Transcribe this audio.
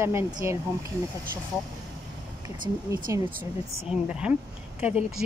الثمن ديالهم كما تتشوفوا 299 درهم. كذلك.